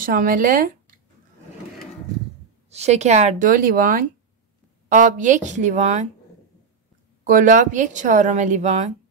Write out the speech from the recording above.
شامل شکر 2 لیوان، آب 1 لیوان، گلاب 1/4 لیوان.